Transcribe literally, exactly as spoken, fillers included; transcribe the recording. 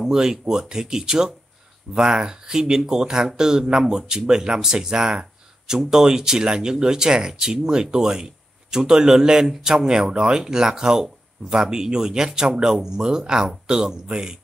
Mươi của thế kỷ trước, và khi biến cố tháng tư năm một chín bảy lăm xảy ra, chúng tôi chỉ là những đứa trẻ chín mười tuổi. Chúng tôi lớn lên trong nghèo đói, lạc hậu và bị nhồi nhét trong đầu mớ ảo tưởng về.